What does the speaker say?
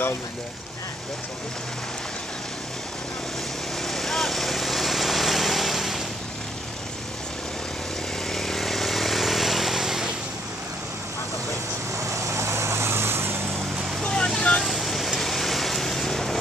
Down in there.